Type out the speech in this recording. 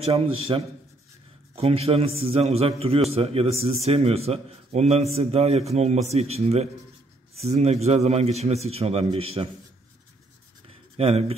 Yapacağımız işlem, komşularınız sizden uzak duruyorsa ya da sizi sevmiyorsa onların size daha yakın olması için ve sizinle güzel zaman geçirmesi için olan bir işlem. Yani.